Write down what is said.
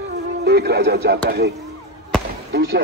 एक राजा जाता है, दूसरा।